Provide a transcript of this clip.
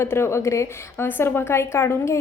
पत्र वगैरे सर्व काही काढून घ्यायचं.